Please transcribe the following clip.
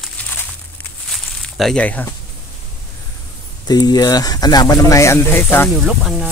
Để dày hơn. Thì anh làm bên năm nay anh thấy sao? Nhiều lúc anh.